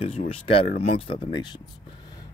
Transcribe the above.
Because you were scattered amongst other nations.